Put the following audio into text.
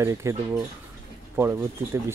রেখে দেবো পরবর্তীতে।